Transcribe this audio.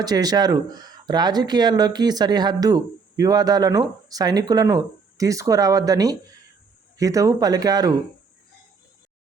చేశారు. రాజకీయాల్లోకి సరిహద్దు వివాదాలను, సైనికులను తీసుకురావద్దని హితవు పలికారు.